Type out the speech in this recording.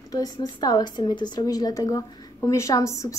To jest na stałe, chcemy to zrobić, dlatego pomieszałam z